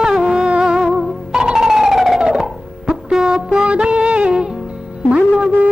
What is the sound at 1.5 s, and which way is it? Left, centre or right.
Police car, centre.